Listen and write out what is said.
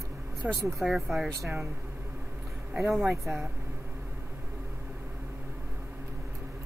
Throw some clarifiers down. I don't like that.